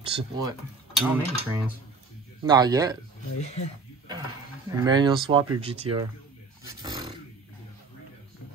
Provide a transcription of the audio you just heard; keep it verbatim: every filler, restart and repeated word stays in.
What? I don't need a trans. Not yet. Oh, yeah. Manual swap your G T R.